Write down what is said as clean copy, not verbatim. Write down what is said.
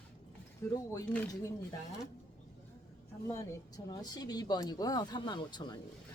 들어오고 있는 중입니다. 32,000원 12번이고요. 35,000원입니다.